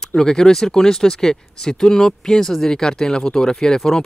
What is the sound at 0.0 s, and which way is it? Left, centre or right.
Speech, centre.